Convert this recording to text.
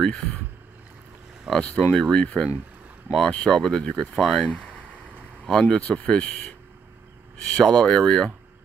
Reef. That's the only reef in Marsh Harbor that you could find hundreds of fish, shallow area.